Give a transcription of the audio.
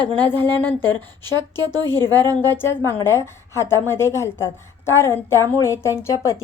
लग्न झाल्यानंतर शक्यतो हिरव्या रंगाच्याच बांगड्या हातामध्ये घालतात, कारण त्यामुळे त्यांच्या पती.